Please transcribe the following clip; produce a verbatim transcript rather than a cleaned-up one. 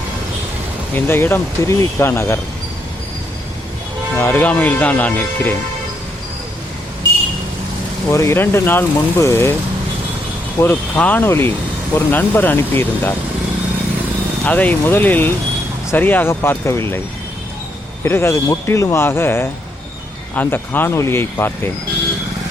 இந்த இடம் திருவிக நகர். அருகாமையில் தான் நான் நிற்கிறேன். ஒரு இரண்டு நாள் முன்பு ஒரு காணொளி ஒரு நண்பர் அனுப்பியிருந்தார். அதை முதலில் சரியாக பார்க்கவில்லை. பிறகு அது முற்றிலுமாக அந்த காணொளியை பார்த்தேன்.